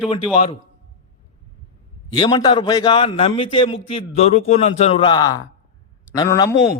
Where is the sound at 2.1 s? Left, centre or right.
Centre.